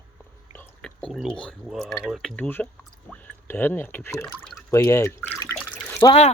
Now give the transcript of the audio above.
Takie kuluchy, wow, jakie duże. Ten jaki Ojej.